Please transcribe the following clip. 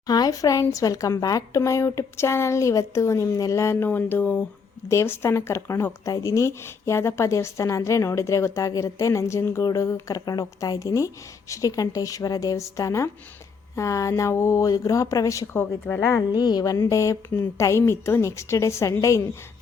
Hi friends, welcome back to my YouTube channel. ಇವತ್ತು ನಿಮ್ಮನ್ನೆಲ್ಲನೂ ಒಂದು ದೇವಸ್ಥಾನಕ್ಕೆ ಕರ್ಕೊಂಡು ಹೋಗ್ತಾ ಇದ್ದೀನಿ. ಯಾವುದಪ್ಪ ದೇವಸ್ಥಾನ ಅಂದರೆ ನೋಡಿದರೆ ಗೊತ್ತಾಗಿರುತ್ತೆ, ನಂಜನಗೂಡು ಕರ್ಕೊಂಡು ಹೋಗ್ತಾ ಇದ್ದೀನಿ, ಶ್ರೀಕಂಠೇಶ್ವರ ದೇವಸ್ಥಾನ. ನಾವು ಗೃಹ ಪ್ರವೇಶಕ್ಕೆ ಹೋಗಿದ್ವಲ್ಲ, ಅಲ್ಲಿ one day time ಇತ್ತು. Next day Sunday.